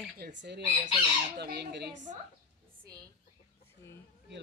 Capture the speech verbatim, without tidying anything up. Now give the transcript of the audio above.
El serio ya se le nota bien gris. Sí. Sí. Y el